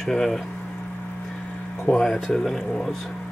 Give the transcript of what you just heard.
quieter than it was.